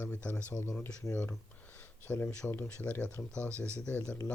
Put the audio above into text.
Bir tanesi olduğunu düşünüyorum. Söylemiş olduğum şeyler yatırım tavsiyesi değildir.